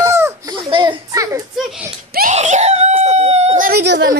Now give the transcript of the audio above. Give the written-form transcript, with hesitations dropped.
1, 2, 3. Peekaboo! Let me do it.